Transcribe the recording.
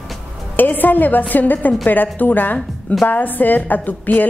Esa elevación de temperatura va a hacer a tu piel